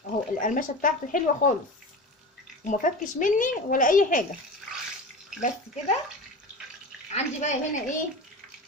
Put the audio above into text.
اهو القرمشه بتاعته حلوة خالص وما فكش مني ولا اي حاجة. بس كده. عندي بقى هنا إيه؟